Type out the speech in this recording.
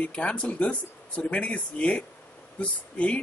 Cancel this, so remaining is A. This 8.